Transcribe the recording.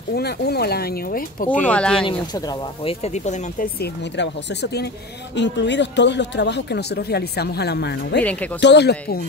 Uno al año, ¿ves? Porque Uno al año. tiene Mucho trabajo. Este tipo de mantel sí es muy trabajoso. Eso tiene incluidos todos los trabajos que nosotros realizamos a la mano, ¿ves? Miren qué cosa. Todos los puntos.